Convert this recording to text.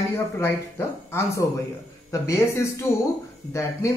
You have to write the answer over here. The base is 2, that means